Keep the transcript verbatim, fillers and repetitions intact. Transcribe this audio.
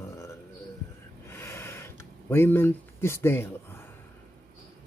Wayman Tisdale.